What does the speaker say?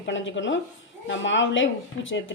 பிணைஞ்சிக்கணும். நான் மாவுலே உப்பு சேர்த்து.